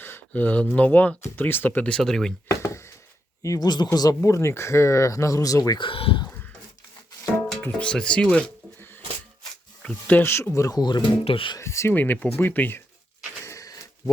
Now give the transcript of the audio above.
Нова 350 гривень. І воздухозаборник на грузовик. Тут все ціле. Тут теж вверху грибок теж цілий, не побитий.